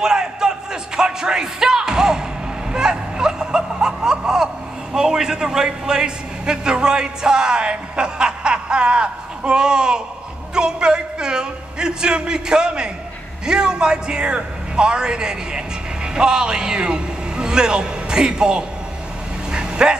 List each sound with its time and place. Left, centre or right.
0.0 s music: centre
2.7 s snicker: centre
4.9 s a sound: centre
13.5 s a man's voice: centre
19.5 s dog: centre